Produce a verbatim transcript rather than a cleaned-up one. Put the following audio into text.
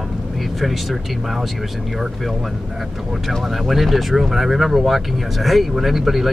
He finished thirteen miles. He was in Yorkville and at the hotel, and I went into his room, and I remember walking in and I said, "Hey, would anybody like